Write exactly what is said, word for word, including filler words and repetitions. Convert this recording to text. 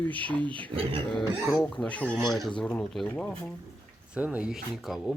Слідуючий е, крок, на що ви маєте звернути увагу, це на їхній кал.